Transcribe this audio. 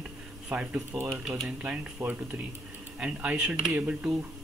5 to 4, closing client 4 to 3, and I should be able to